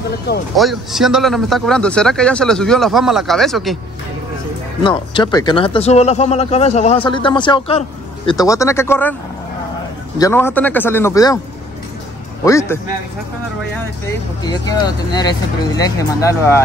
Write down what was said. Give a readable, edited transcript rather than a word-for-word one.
Oye, $100 me está cobrando. ¿Será que ya se le subió la fama a la cabeza o qué? No, Chepe, que no se te sube la fama a la cabeza. Vas a salir demasiado caro. Y te voy a tener que correr. Ya no vas a tener que salir en los videos. ¿Oíste? Me avisas cuando lo vayas a despedir porque yo quiero tener ese privilegio de mandarlo a